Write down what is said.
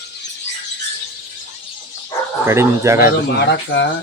ಕಡಿಮೆ ಜಾಗ. ಮಾಡಕ್ಕ.